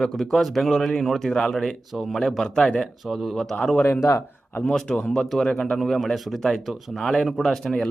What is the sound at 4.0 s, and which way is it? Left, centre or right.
Speech, left.